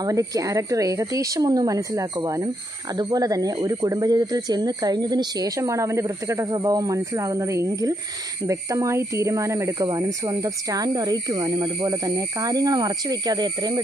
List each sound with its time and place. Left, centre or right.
0.0 s speech: right
5.6 s speech: right
6.5 s speech: right